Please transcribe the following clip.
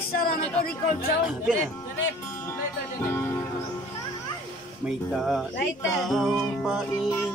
Sara na ku record sound. Okay na. Mayta' ikaw pa in